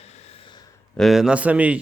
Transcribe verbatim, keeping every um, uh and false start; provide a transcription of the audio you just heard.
Е, На самій